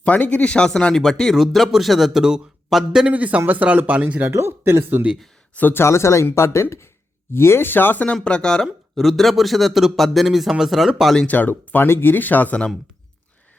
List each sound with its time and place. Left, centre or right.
0.0 s speech: left; by 3.1 s centre
3.1 s speech: right
4.3 s speech: right
4.8 s speech: right
5.5 s speech: left
5.8 s speech: left
7.3 s speech: left
8.0 s speech: centre
8.6 s speech: centre
11.3 s speech: left